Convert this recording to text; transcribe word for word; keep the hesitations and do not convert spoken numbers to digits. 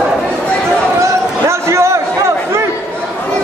Now's yours. Go, sweep.